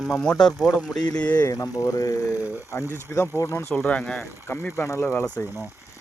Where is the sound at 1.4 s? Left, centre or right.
Left.